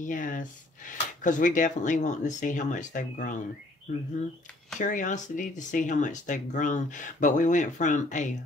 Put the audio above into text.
Yes, because we definitely want to see how much they've grown. Curiosity to see how much they've grown. But we went from a